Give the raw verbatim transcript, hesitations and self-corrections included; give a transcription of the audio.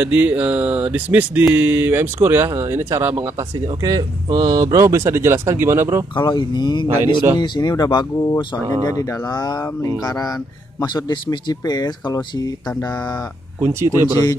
Jadi uh, dismiss di W M Score ya. Uh, ini cara mengatasinya. Oke, uh, bro, bisa dijelaskan gimana bro? Kalau ini nggak nah, ini dismiss, udah, ini udah bagus. Soalnya uh, dia di dalam lingkaran. Hmm. Maksud dismiss G P S kalau si tanda kunci itu kunci ya, bro.